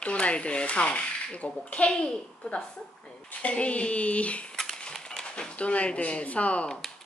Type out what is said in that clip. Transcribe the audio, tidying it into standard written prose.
맥도날드에서 이거 뭐 K 푸다스? 아니, K 맥도날드에서.